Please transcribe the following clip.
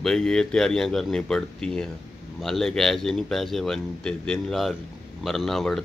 भाई ये तैयारियां करनी पड़ती हैं मालिक, ऐसे नहीं पैसे बनते, दिन रात मरना पड़ता।